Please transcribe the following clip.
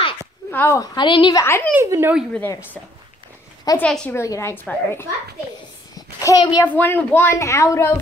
Oh, I didn't even know you were there. So that's actually a really good hiding spot, right? Okay, we have 1 out of.